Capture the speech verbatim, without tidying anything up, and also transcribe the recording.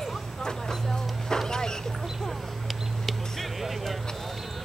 By myself. Right.